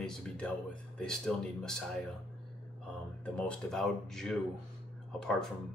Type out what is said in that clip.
Needs to be dealt with. They still need Messiah. The most devout Jew, apart from